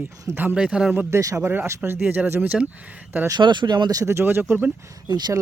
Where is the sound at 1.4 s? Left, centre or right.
Right.